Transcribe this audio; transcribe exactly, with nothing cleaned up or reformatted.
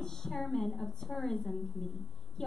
Chairman of Tourism Committee. He